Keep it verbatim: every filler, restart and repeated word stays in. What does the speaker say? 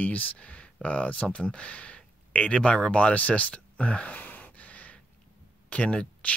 Uh, something. Aided by roboticist uh, Kenichi.